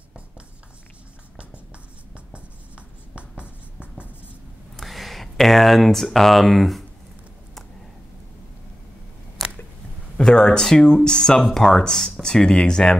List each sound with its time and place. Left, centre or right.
3.2 s writing: right
4.7 s speech: centre
10.1 s speech: centre